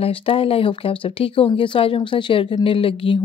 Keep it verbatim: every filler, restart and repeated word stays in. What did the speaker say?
Lifestyle. I hope कि आप सब ठीक होंगे। सो आज मैं आपके साथ शेयर करने लगी हूँ।